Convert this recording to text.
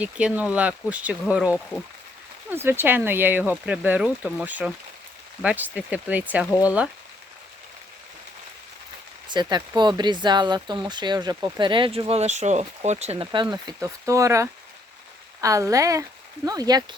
Кинула кущик гороху. Ну, звичайно, я його приберу, тому що, бачите, теплиця гола. Це так пообрізала, тому що я вже попереджувала, що хоче, напевно, фітофтора. Але, ну, як